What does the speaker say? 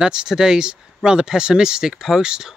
That's today's rather pessimistic post.